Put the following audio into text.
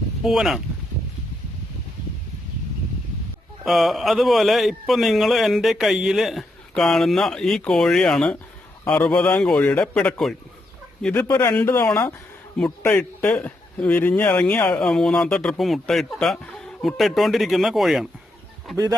പൂവനാണ്. അതുപോലെ ഇപ്പൊ നിങ്ങൾ എൻ്റെ കയ്യിൽ കാണുന്ന ഈ കോഴിയാണ് 60-ാം കോഴിയുടെ പിടക്കോഴി. ഇതിപ്പോ 2 തവണ മുട്ടയിട്ട് വിരിഞ്ഞിറങ്ങി മൂന്നാമത്തെ ട്രിപ്പ് മുട്ടയിട്ടുകൊണ്ടിരിക്കുന്ന കോഴിയാണ്. അപ്പൊ ഇത്